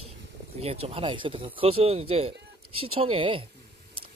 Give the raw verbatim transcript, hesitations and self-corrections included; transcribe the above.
그게 좀 하나 있었던. 그것은 이제 시청에.